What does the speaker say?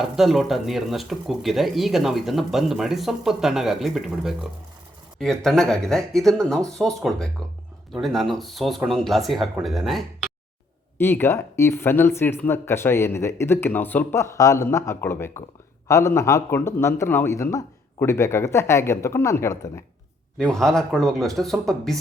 ಅರ್ಧ ಲೋಟ ನೀರಿನಷ್ಟು ಕುಗ್ಗಿದೆ. ಈಗ ನಾವು ಇದನ್ನು ಬಂದ್ ಮಾಡಿ ಸ್ವಲ್ಪ ತಣ್ಣಗಾಗಲಿ ಬಿಟ್ಟುಬಿಡಬೇಕು. ಈಗ ತಣ್ಣಗಾಗಿದೆ, ಇದನ್ನು ನಾವು ಸೋಸ್ಕೊಳ್ಬೇಕು. ನೋಡಿ, ನಾನು ಸೋಸ್ಕೊಂಡು ಒಂದು ಗ್ಲಾಸಿಗೆ ಹಾಕ್ಕೊಂಡಿದ್ದೇನೆ. ಈಗ ಈ ಫೆನಲ್ ಸೀಡ್ಸ್ನ ಕಷಾಯ ಏನಿದೆ, ಇದಕ್ಕೆ ನಾವು ಸ್ವಲ್ಪ ಹಾಲನ್ನು ಹಾಕ್ಕೊಳ್ಬೇಕು. ಹಾಲನ್ನು ಹಾಕ್ಕೊಂಡು ನಂತರ ನಾವು ಇದನ್ನು ಕುಡಿಬೇಕಾಗುತ್ತೆ. ಹೇಗೆ ಅಂತ ನಾನು ಹೇಳ್ತೇನೆ. ನೀವು ಹಾಲು ಹಾಕ್ಕೊಳ್ಳುವಾಗಲೂ ಅಷ್ಟೇ ಸ್ವಲ್ಪ ಬಿಸಿ.